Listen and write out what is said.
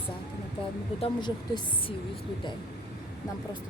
Напевно, бо там уже хтось сів із людей. Нам просто.